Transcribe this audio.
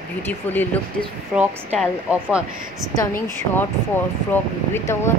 Beautifully look this frock style of a stunning short for frock with our.